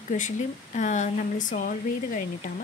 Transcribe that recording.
ഇക്വേഷനിലും നമ്മൾ സോൾവ് ചെയ്ത് കഴിഞ്ഞിട്ടാകുമ്പോൾ.